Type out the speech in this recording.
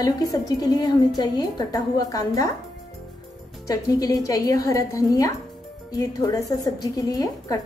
आलू की सब्जी के लिए हमें चाहिए कटा हुआ कांदा, चटनी के लिए चाहिए हरा धनिया, ये थोड़ा सा सब्जी के लिए।